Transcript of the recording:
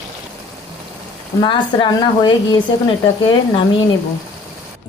মাছ রান্না হয়ে গিয়েছে, এখন এটাকে নামিয়ে নেব।